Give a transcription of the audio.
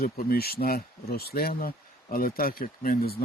Помічна рослина, але так як ми не знаємо.